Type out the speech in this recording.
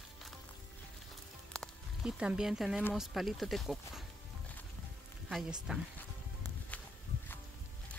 Y también tenemos palitos de coco. Ahí están.